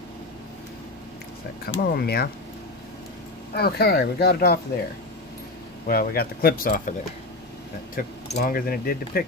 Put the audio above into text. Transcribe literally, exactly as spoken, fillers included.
It's like, come on, meow. Okay, we got it off of there. Well, we got the clips off of there. That took longer than it did to pick.